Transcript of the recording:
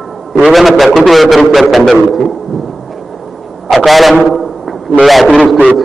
ఏదైనా ప్రకృతి వైపరీత్యాలు సంభవించి అకాలం లేదా అతివృష్టి వచ్చి.